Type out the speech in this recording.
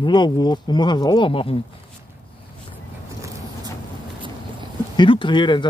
Wurst, man muss ja sauber machen. Hier, du Krähe, denn.